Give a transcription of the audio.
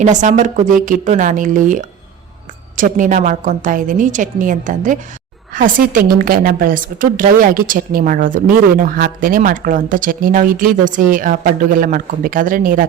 ಇನ್ನು ಸಾಂಬಾರು ಕುದಿಯೋಕ್ಕಿಟ್ಟು ನಾನಿಲ್ಲಿ ಚಟ್ನಿನ ಮಾಡ್ಕೊತಾ ಇದ್ದೀನಿ. ಚಟ್ನಿ ಅಂತಂದರೆ ಹಸಿ ತೆಂಗಿನಕಾಯಿನ ಬಳಸ್ಬಿಟ್ಟು ಡ್ರೈ ಆಗಿ ಚಟ್ನಿ ಮಾಡೋದು, ನೀರೇನು ಹಾಕ್ದೇನೆ ಮಾಡ್ಕೊಳ್ಳೋವಂಥ ಚಟ್ನಿ. ನಾವು ಇಡ್ಲಿ, ದೋಸೆ, ಪಡ್ಡುಗೆಲ್ಲ ಮಾಡ್ಕೊಬೇಕಾದ್ರೆ ನೀರು.